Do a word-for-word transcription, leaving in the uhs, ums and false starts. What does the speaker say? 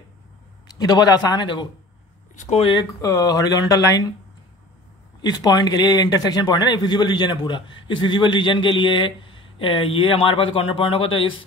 ये तो बहुत आसान है। देखो इसको एक हॉरिजॉन्टल लाइन इस पॉइंट के लिए, ये इंटरसेक्शन पॉइंट है ना, ये फिजिबल रीजन है पूरा, इस फिजिबल रीजन के लिए ये हमारे पास कॉर्नर पॉइंट होगा, तो इस।